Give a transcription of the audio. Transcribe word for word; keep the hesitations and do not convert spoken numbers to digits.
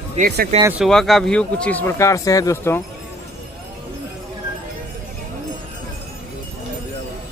देख सकते हैं सुबह का व्यू कुछ इस प्रकार से है दोस्तों।